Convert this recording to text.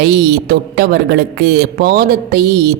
தொட்டவர்களுக்கு, பாதத்தை.